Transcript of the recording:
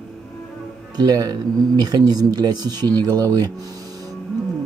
Механизм для отсечения головы.